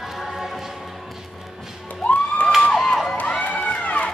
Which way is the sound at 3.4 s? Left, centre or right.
Left.